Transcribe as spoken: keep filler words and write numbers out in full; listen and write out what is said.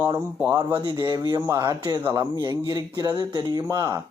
பார்வதி தேவியும் அகற்றிய தலம் எங்கிருக்கிறது தெரியுமா?